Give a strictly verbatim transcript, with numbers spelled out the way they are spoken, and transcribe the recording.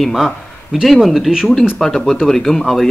தெரியுமா? விஜய் வந்துட்டு ஷூட்டிங் ஸ்பாட்டை பொறுத்த வரைக்கும் அவர்.